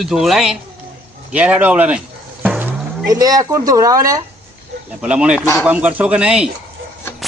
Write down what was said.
ધોળાય ઘેર હેડો આવડા નહીં. એટલે કોણ ધોવરાવે લે? એટલે ભલા મને એટલું તો કામ કરશો કે નહીં?